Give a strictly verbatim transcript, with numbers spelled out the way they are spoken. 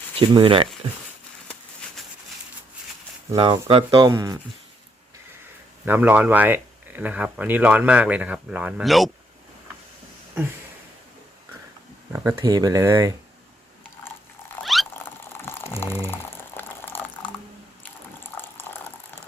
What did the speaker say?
ชิดมือหน่อย เราก็ต้ม น้ำร้อนไว้นะครับ อันนี้ร้อนมากเลยนะครับ ร้อนมาก Nope. เราก็เทไปเลย เอ